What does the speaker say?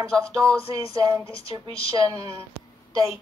of doses and distribution data.